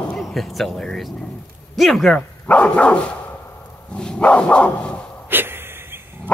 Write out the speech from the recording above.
It's hilarious. Get him, girl.